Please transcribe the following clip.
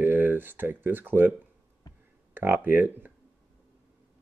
Is take this clip, copy it.